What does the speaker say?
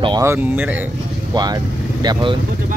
Đỏ hơn mới lại quả đẹp hơn.